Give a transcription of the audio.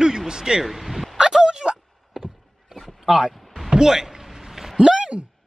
Knew you was scary. I told you. All right. What? Nothing.